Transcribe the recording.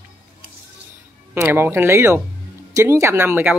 Ngày một thanh lý luôn. 950k.